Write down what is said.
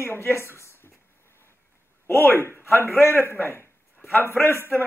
Om Jesus. Oj, han räddade mig. Han frälste mig.